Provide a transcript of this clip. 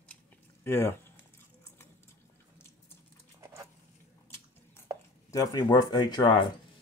Yeah. Definitely worth a try.